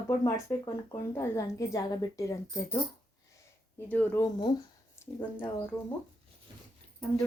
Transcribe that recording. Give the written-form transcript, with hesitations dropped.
Cupboard ಮಾಡಿಸ್ಬೇಕು ಅಂದ್ಕೊಂಡು ಅದು ಹಂಗೆ ಜಾಗ ಬಿಟ್ಟಿರೋಂಥದ್ದು. ಇದು ರೂಮು, ಇದೊಂದು ರೂಮು ನಮ್ಮದು.